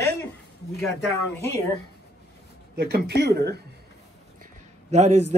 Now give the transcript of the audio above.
Then we got down here the computer. That is the